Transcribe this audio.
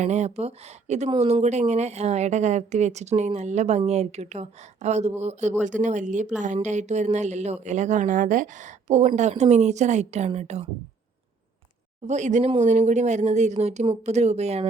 അപ്പോൾ ഇത് മൂന്നും കൂടെ ഇങ്ങനെ ഇടകലർത്തി വെച്ചിട്ടുണ്ടെങ്കിൽ നല്ല ഭംഗിയായിരിക്കും കേട്ടോ. അപ്പോൾ അതുപോലെ തന്നെ വലിയ പ്ലാന്റ് ആയിട്ട് വരുന്നതല്ലല്ലോ, ഇല കാണാതെ പൂവുണ്ടാവുന്ന മിനിയേച്ചർ ആയിട്ടാണ് കേട്ടോ. അപ്പോൾ ഇതിന് മൂന്നിനും കൂടി വരുന്നത് 230 രൂപയാണ്.